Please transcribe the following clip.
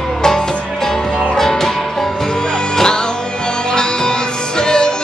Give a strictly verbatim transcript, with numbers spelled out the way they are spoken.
I wanna